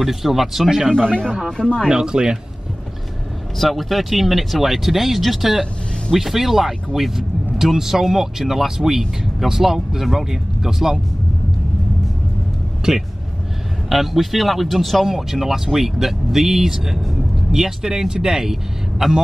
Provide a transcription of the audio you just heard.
Would have still had sunshine by now. Half a mile. No, clear. So we're 13 minutes away. Today's just a... We feel like we've done so much in the last week. Go slow. There's a road here. Go slow. Clear. We feel like we've done so much in the last week that these, yesterday and today, are more